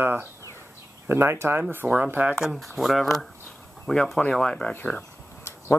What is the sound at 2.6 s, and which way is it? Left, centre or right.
Speech, centre.